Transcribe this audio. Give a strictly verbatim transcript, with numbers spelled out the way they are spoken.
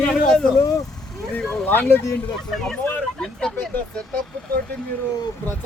అసలు ఇది లాంగ్ లో తీయండి ఒకసారి. ఇంత పెద్ద సెటప్ తోటి మీరు ప్రచారం.